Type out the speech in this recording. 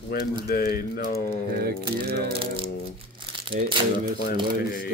Wednesday, no. Heck yeah. No. Hey, Miss Wednesday.